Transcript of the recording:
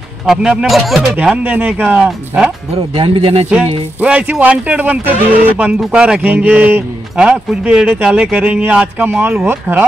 अपने अपने बच्चों पे ध्यान देने का, हाँ? बरोबर, ध्यान भी देना चाहिए। वो ऐसी वांटेड बनते थे, बंदूका रखेंगे, हाँ, कुछ भी एड़े चाले करेंगे। आज का माहौल बहुत खराब।